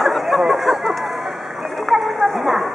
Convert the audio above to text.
デジタルカメラ。